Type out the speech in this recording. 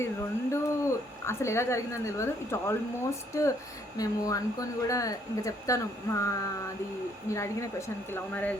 రెండు అసలు ఎలా జరిగిందని తెలియదు. It almost మేము అనుకొని కూడా ఇంకా చెప్తాను మాది మీరు అడిగిన క్వశ్చన్కి లవ్ మ్యారేజ్.